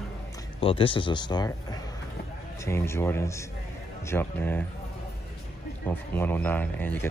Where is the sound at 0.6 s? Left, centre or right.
Centre.